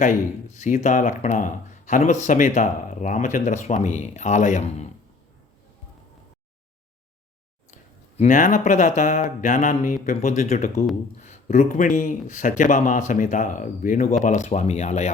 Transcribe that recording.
సీతా లక్ష్మణ హనుమత్ సమేత రామచంద్రస్వామి ఆలయం. జ్ఞానప్రదాత జ్ఞానాన్ని పెంపొందించుటకు రుక్మిణి సత్యభామ సమేత వేణుగోపాలస్వామి ఆలయం.